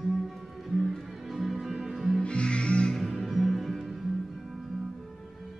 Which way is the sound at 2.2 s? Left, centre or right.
Left.